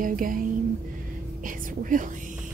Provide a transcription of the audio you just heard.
game. It's really,